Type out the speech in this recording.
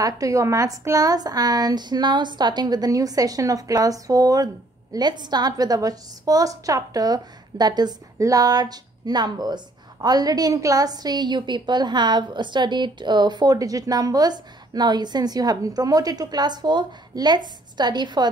Back to your maths class, and now starting with the new session of class 4. Let's start with our first chapter, that is large numbers. Already in class 3 you people have studied 4-digit numbers. Now since you have been promoted to class 4, let's study further.